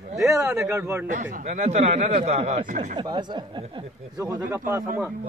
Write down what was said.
ډېر رانه ګډوډ نه کوي. نه نه، ترانه ده ته هغه اخیری. زه خو ځکه پاسه ما.